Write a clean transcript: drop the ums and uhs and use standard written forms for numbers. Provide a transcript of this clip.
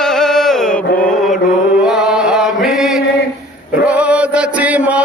बोलू आम्ही रोजची.